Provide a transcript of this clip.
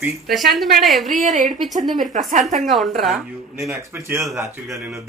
Prashanth madam every year ఏడిపించింది, మీరు ప్రశాంతంగా ఉండరా? అయ్యో, నేను ఎక్స్పెక్ట్ చేయలేదు యాక్చువల్గా నేను.